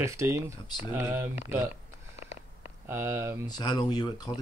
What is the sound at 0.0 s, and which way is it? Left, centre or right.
Speech, centre.